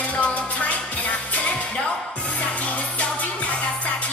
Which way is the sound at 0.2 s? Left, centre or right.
Left.